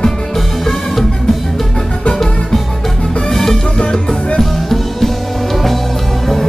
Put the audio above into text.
Somebody say,